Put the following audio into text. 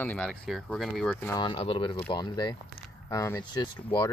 Maddox here. We're going to be working on a little bit of a bomb today. It's just water.